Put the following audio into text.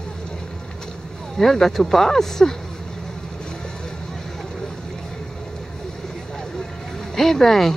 Là, le bateau passe. Eh ben,